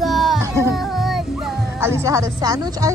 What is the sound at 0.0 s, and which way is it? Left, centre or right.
Music, centre.